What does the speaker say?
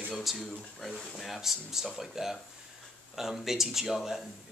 I go to, where I look at maps and stuff like that. They teach you all that in